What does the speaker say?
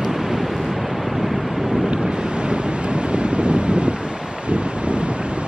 (no speech)